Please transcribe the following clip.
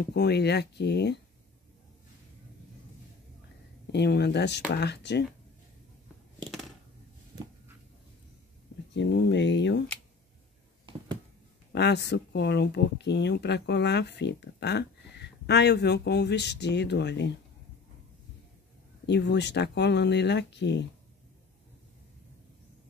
Com ele aqui, em uma das partes, aqui no meio, passo cola um pouquinho pra colar a fita, tá? Aí, eu venho com o vestido, olha, e vou estar colando ele aqui.